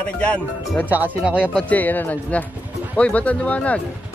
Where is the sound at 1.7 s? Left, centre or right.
Left.